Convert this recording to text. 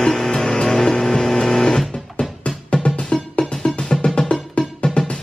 (no speech)